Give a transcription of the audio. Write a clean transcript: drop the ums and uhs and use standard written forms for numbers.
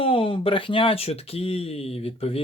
Брехня, чутки, відповідно.